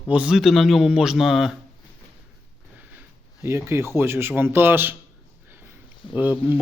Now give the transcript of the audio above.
Возити на ньому можна який хочеш вантаж.